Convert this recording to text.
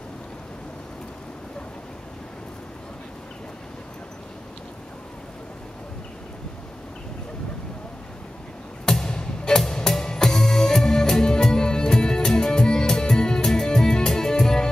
(no speech)